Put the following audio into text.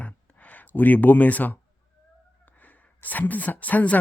우리 몸에서 산상.